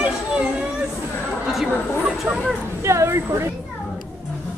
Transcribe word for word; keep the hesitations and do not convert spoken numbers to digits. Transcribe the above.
Did you record it, Trevor? Yeah, I recorded.